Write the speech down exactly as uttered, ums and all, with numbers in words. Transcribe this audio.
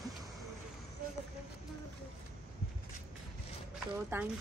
So thank.